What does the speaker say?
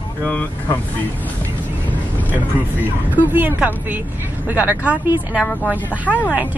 Feeling comfy and poofy. Poofy and comfy. We got our coffees and now we're going to the High Line to